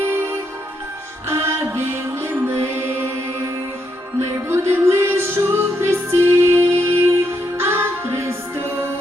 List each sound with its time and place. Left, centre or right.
0.0 s music: right
4.4 s music: right